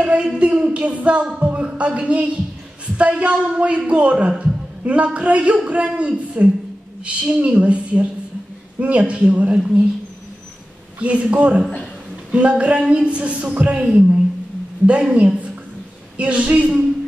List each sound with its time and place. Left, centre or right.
0.0 s a man's voice: right
11.0 s speech: right